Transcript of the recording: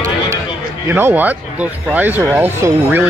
You know what? Those fries are also really